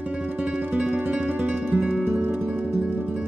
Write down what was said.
(no speech)